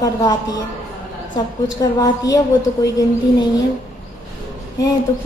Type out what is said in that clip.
करवाती है, सब कुछ करवाती है, वो तो कोई गिनती नहीं है। तो।